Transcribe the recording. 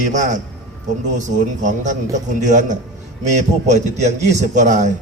มาก ผมดูศูนย์ของท่านเจ้าคุณเยือนมีผู้ป่วยติดเตียง 20 กว่าราย